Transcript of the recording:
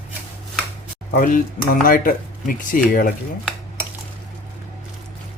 അവൽ നന്നായിട്ട് മിക്സ് ചെയ്യുക, ഇളക്കി.